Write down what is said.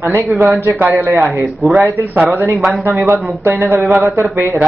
अनेक विभागांचे कार्यालय आहेत. कुर्ला येथील सार्वजनिक बांधकाम विभाग मुक्ताईनगर विभागातर्फे.